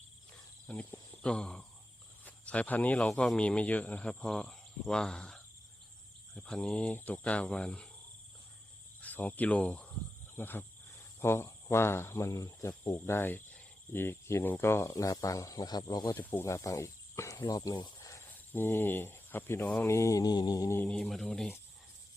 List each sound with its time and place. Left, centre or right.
0.7 s speech: centre
9.0 s speech: left
10.3 s speech: left
15.0 s speech: left
16.4 s speech: left
18.5 s speech: left
19.9 s mantra: left
21.0 s speech: centre